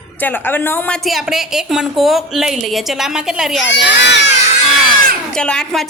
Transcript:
ચલો, હવે 9માંથી આપણે એક મણકો લઈ લઈએ. ચલો, આમાં કેટલા રહ્યા આવે? 8. ચલો, 8માંથી.